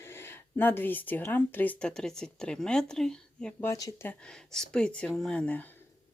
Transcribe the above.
На 200 грам 333 метри, як бачите. Спиці в мене.